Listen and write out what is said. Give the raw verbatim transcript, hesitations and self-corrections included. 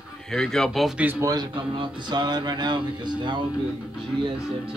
Here we go. Both of these boys are coming off the sideline right now because now will be G S M T.